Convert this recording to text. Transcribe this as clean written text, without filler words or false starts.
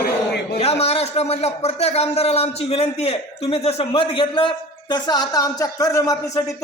या महाराष्ट्रामधल्या प्रत्येक आमदाराला आमची विनंती आहे, तुम्ही जसं मत घेतलं तसं आता आमच्या कर्जमाफीसाठी.